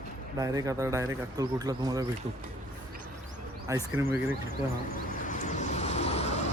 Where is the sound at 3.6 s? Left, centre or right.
Centre.